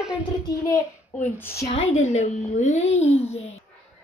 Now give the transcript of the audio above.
Pentru tine un ceai de lămâie.